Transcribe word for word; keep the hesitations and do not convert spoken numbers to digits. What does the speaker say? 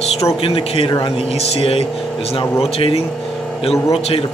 Stroke indicator on the E C A is now rotating. It'll rotate.